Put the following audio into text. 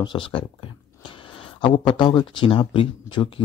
Subscribe करें। आपको पता होगा कि चिनाब ब्रिज जो कि